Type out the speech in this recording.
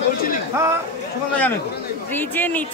হ্যাঁ, সুগন্ধা জানে তো। ব্রিজের নিচে।